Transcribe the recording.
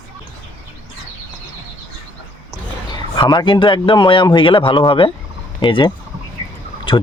আমার কিন্তু একদম ময়াম হয়ে গেলে ভালোভাবে। এই যে।